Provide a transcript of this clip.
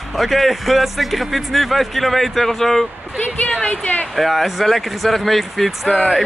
Oké, een stukje gefietst nu, 5 kilometer of zo. 10 kilometer. Ja, ze zijn lekker gezellig meegefietst. Ik